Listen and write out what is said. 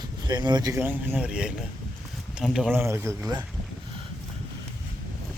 என்ன வச்சுக்கிறாங்க என்ன தெரியல. தண்டகுளம் இருக்குதுல்ல.